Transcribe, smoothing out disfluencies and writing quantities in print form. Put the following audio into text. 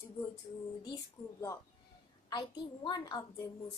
To go to this school block. I think one of the most